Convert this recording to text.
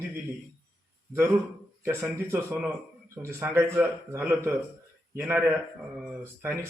दिली. जरूर त्या संधीचं सोनं म्हणजे सांगायचं झालं तर येणाऱ्या स्थानिक.